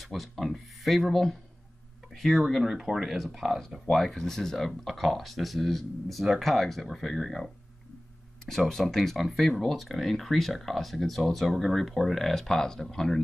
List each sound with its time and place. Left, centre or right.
0.0 s speech: centre